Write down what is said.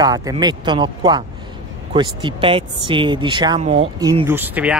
Mettono qua questi pezzi, diciamo, industriali.